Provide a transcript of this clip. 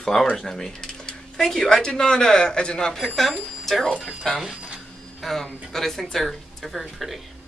Flowers, Nemi. Thank you. I did not pick them. Daryl picked them. But I think they're very pretty.